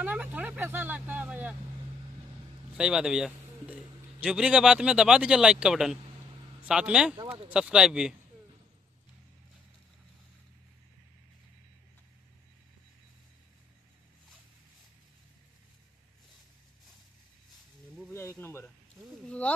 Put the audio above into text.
में थोड़े पैसा लगता है भैया। सही बात है भैया। झुपड़ी के बात में दबा दीजिए लाइक का बटन, साथ में सब्सक्राइब भी। नींबू भैया एक नंबर है।